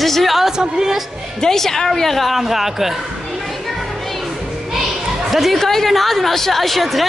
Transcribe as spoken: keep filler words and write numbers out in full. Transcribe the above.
Dus nu alle trampolines deze area aanraken. Dat hier kan je daarna doen als je, als je het redt.